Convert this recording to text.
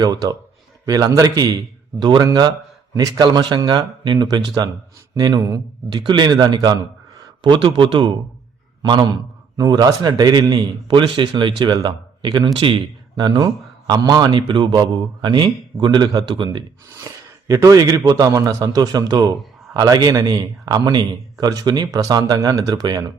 అవుతావు. వీళ్ళందరికీ దూరంగా నిష్కల్మషంగా నిన్ను పెంచుతాను. నేను దిక్కులేని దాన్ని కాను. పోతూ పోతూ మనం నువ్వు రాసిన డైరీల్ని పోలీస్ స్టేషన్లో ఇచ్చి వెళ్దాం. ఇక నుంచి నన్ను అమ్మా అని పిలువు బాబు అని గుండెలకు హత్తుకుంది. ఎటో ఎగిరిపోతామన్న సంతోషంతో అలాగేనని అమ్మని కరుచుకుని ప్రశాంతంగా నిద్రపోయాను.